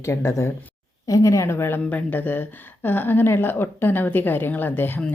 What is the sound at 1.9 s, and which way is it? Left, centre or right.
Speech, left.